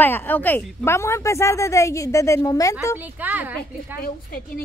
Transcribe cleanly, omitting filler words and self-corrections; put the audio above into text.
Vaya, ok, vamos a empezar desde el momento. A explicar. Usted tiene